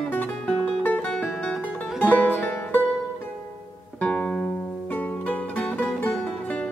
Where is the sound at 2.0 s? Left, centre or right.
Left.